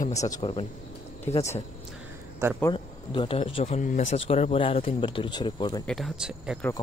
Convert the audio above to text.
Massage করবেন, ঠিক আছে? তারপর দোয়াটা যখন ম্যাসাজ করার পরে আরও তিনবার দুরূদ শরীফ পড়বেন। এটা হচ্ছে একরকম।